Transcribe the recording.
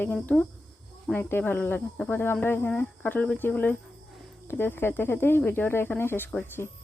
কিন্তু অনেকটাই ভালো লাগে। তারপরে আমরা এখানে কাঁঠাল বিচিগুলো খেতে খেতে খেতেই ভিডিওটা এখানে শেষ করছি।